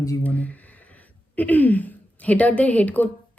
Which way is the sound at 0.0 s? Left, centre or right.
Centre.